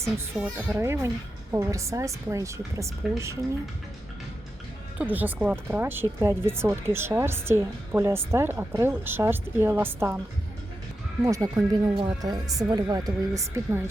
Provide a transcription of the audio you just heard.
700 гривень, оверсайз, плечі приспущені. Тут вже склад кращий, 5% шерсті, поліестер, акрил, шерсть і еластан. Можна комбінувати з вельветовою спідничкою.